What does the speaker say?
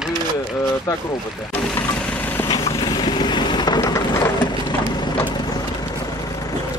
Ви так робите.